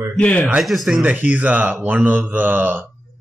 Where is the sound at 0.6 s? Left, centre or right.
Centre.